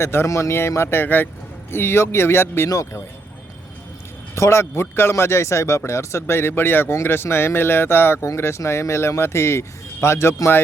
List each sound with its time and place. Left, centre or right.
0.0 s speech: left
4.4 s speech: left